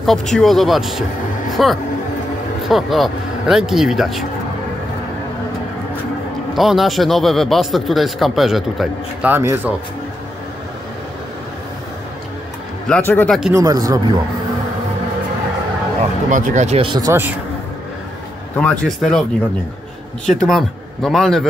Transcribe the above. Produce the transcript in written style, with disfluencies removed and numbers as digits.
Kopciło, zobaczcie. Ręki nie widać. To nasze nowe Webasto, które jest w kamperze tutaj. Tam jest o. Dlaczego taki numer zrobiło? O, tu macie, czekajcie, jeszcze coś. Tu macie sterownik od niego. Widzicie, tu mam normalne.